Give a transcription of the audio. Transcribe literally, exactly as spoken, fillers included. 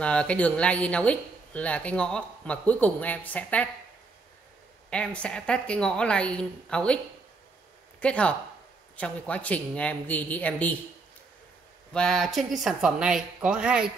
À, cái đường line in out X là cái ngõ mà cuối cùng em sẽ test. Em sẽ test cái ngõ line in out X kết hợp trong cái quá trình em ghi đê em đê. Và trên cái sản phẩm này có hai.